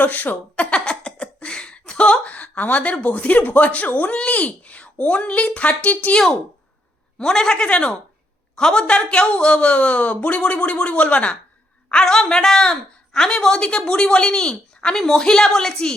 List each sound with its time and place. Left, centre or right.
0.0 s speech: left
0.5 s a sound: left
4.1 s speech: left
7.2 s a woman's voice: centre
11.9 s a woman's voice: centre